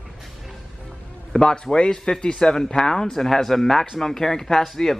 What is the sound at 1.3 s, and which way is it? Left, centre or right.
Speech, centre.